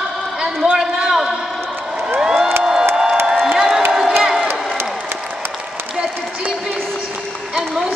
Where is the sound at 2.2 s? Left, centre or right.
Centre.